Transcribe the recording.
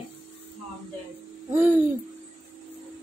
Mom, Dad.